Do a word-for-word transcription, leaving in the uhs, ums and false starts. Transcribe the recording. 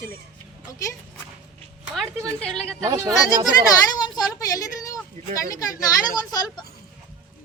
Okay. ಮಾಡ್ತೀವಂತ ಹೇಳಕತ್ತಾರ. ಸಂಜೀವ್, ನಾಳೆ ಒಂದ್ ಸ್ವಲ್ಪ ಎಲ್ಲಿದ್ರಿ ನೀವು? ಕಣ್ಣಿ ಕಣ್ ನಾಳೆ ಒಂದ್ ಸ್ವಲ್ಪ.